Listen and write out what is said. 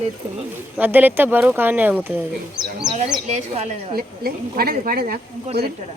మధ్యలో ఎత్తే బరువు కానే అంగుతుంది అది. లేచి కాలేదు. పడదు పడదా? ఇంకోటి పెట్టాడా?